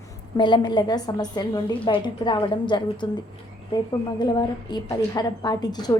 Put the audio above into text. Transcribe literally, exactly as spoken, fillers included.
మెల్లమెల్లగా సమస్యల నుండి బయటకు రావడం జరుగుతుంది. రేపు మంగళవారం ఈ పరిహారం పాటించి చూడండి.